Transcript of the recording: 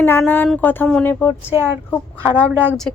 নানান কথা মনে পড়ছে আর খুব খারাপ লাগছে।